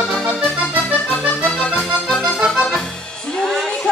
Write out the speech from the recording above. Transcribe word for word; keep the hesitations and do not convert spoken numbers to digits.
Signori.